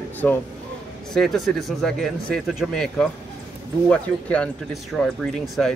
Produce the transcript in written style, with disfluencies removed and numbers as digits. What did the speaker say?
So, say to citizens again, say to Jamaica, do what you can to destroy breeding sites.